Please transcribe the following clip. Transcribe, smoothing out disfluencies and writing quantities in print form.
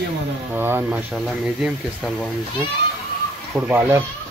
آن، ماشاءالله، مهدی هم که استه حلوا می‌زنه، فوتبالر.